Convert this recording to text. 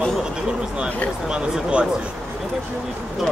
Володимир, ми знаємо достеменну ситуацію.